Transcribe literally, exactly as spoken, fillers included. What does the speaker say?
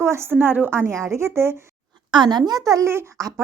వస్తున్నారు అని అడిగితే అనన్య తల్లి.